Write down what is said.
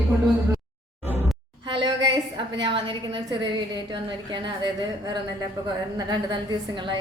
Hello guys, അപ്പോൾ ഞാൻ വന്നിരിക്കുന്ന ഒരു ചെറിയ വീഡിയോ ആയിട്ട് വന്നിരിക്കുകയാണ്. അതായത് വേറെ ഒന്നല്ല, ഇപ്പോൾ 2-4 ദിവസങ്ങളായി.